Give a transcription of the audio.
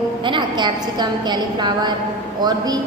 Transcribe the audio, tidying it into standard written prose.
है ना, capsicum, cauliflower और भी।